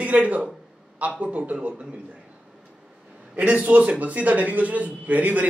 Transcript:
Integrate करो, आपको total work done मिल जाएगा। It is so simple. See, the derivation is very very